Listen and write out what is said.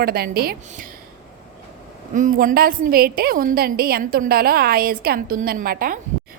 ఉండాల్సిన వెయిటే ఉందండి, ఎంత ఉండాలో ఆ ఏజ్కి అంత ఉందన్నమాట.